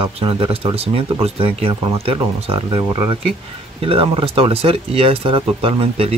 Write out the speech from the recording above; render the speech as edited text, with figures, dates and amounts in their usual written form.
Opciones de restablecimiento por si ustedes quieren formatearlo. Vamos a darle borrar aquí y le damos restablecer y ya estará totalmente listo.